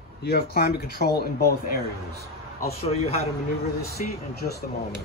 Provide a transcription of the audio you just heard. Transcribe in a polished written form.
You have climate control in both areas. I'll show you how to maneuver this seat in just a moment.